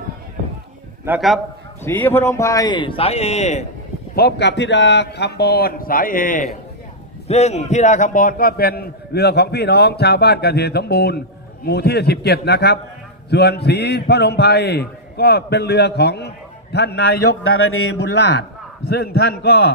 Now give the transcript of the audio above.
นะครับศรีพนมไพรสายเอ พบกับธิดาคำบอนสายเอ ซึ่งธิดาคำบอนก็เป็นเรือของพี่น้องชาวบ้านเกษตรสมบูรณ์หมู่ที่ 17 นะครับ ส่วนศรีพนมไพรก็เป็นเรือของท่านนายกดารณีบุญลาดซึ่งท่านก็